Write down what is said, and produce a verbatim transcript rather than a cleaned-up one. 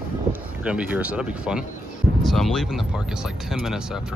We're gonna be here, so that'll be fun. So I'm leaving the park. It's like ten minutes after.